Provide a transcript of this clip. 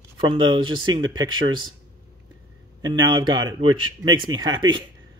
from those, just seeing the pictures. And now I've got it, which makes me happy.